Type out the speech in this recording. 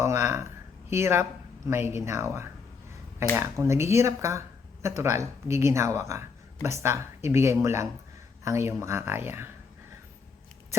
Nga hirap, may ginhawa. Kaya kung naghihirap ka, natural, giginhawa ka. Basta, ibigay mo lang ang iyong makakaya.